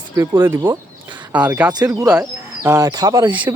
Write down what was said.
Spray করে দিব। আর গাছের গোড়ায় খাবার হিসেবে।